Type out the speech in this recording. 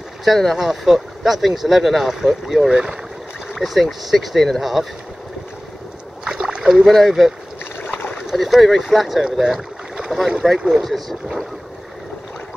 10.5 foot. That thing's 11.5 foot you're in. This thing's 16.5. But we went over, and it's very, very flat over there behind the breakwaters.